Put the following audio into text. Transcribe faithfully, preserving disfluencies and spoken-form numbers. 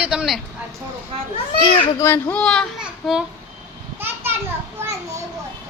તમને એ ભગવાન, હું આ હું. તાતાનો ફોન આવ્યો.